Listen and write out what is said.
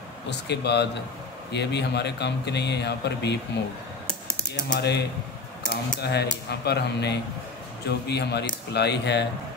उसके बाद ये भी हमारे काम के नहीं है। यहाँ पर बीप मोड ये हमारे काम का है। यहाँ पर हमने जो भी हमारी सप्लाई है।